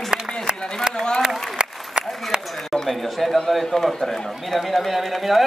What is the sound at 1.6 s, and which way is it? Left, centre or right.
Applause, right.